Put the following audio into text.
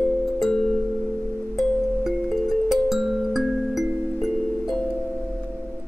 (no speech)